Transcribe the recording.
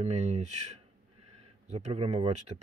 Wymienić, zaprogramować te.